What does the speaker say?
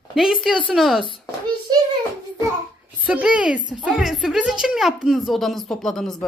Ne istiyorsunuz? Bir şey ver bize. Sürpriz. Sürpriz için mi yaptınız, odanızı topladınız böyle?